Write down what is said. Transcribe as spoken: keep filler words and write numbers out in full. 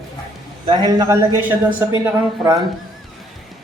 Dahil nakalagay siya doon sa pinakang front,